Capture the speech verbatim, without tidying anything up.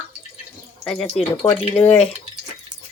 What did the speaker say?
ใส่จังซี่เลยพอดีเลย